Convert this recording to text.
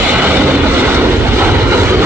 (no speech)